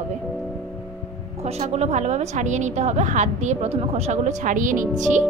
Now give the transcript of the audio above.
খোসাগুলো ভালোভাবে ছাড়িয়ে নিতে হবে। হাত দিয়ে প্রথমে খোসাগুলো ছাড়িয়ে নিচ্ছি।